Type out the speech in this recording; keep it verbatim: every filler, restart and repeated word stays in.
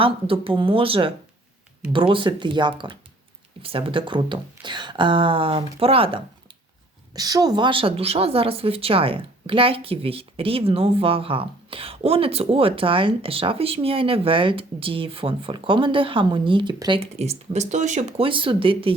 Допоможе бросити якор. І все буде круто. Е, порада. Що ваша душа зараз вивчає? Gleichgewicht, рівновага. Ohne zu urteilen, erschaffe ich mir eine Welt, die von vollkommener Harmonie geprägt ist. Без того, щоб когось судити,